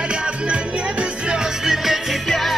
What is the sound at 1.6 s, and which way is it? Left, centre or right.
Music, centre.